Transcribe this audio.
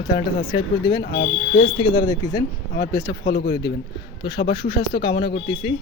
চ্যানেলটা সাবস্ক্রাইব করে দিবেন, আর পেজ থেকে যারা দেখতেছেন আমার পেজটা ফলো করে দিবেন। তো সবার সুস্বাস্থ্য কামনা করতেছি।